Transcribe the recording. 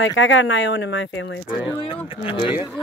Like, I got an Ione in my family too. Do you? Do you?